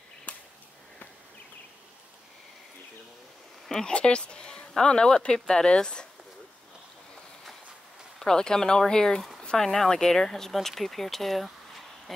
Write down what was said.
There's, I don't know what poop that is. Probably coming over here and find an alligator. There's a bunch of poop here too.